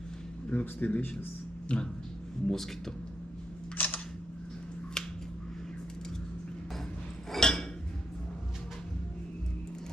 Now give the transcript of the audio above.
It looks delicious. Mosquito.